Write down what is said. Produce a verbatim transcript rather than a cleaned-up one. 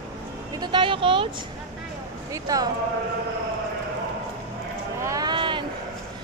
Dito tayo, Coach. Dito. Yan.